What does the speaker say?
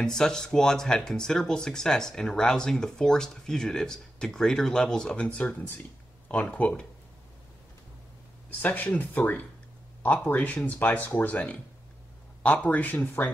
And such squads had considerable success in rousing the forest fugitives to greater levels of insurgency. Unquote. Section 3. Operations by Skorzeny. Operation Frank.